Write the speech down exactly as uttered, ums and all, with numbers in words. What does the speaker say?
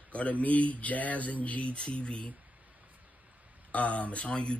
Go to me, Jazz and G T V. Um, it's on YouTube.